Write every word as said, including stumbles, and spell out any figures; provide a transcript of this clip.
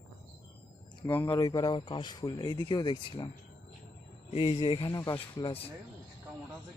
গঙ্গার ওই পারে আবার কাশফুল, এইদিকেও দেখছিলাম, এই যে এখানেও কাশফুল আছে।